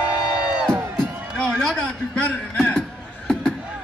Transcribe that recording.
Yo, y'all gotta do better than that.